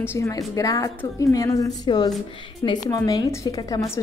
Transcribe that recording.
Sentir mais grato e menos ansioso. Nesse momento, fica até uma